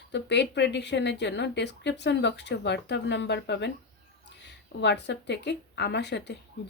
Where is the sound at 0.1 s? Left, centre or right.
Left.